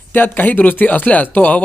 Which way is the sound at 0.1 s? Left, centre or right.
Left.